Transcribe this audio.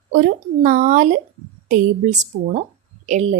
ഒരു 4 table spoon എള്ള്.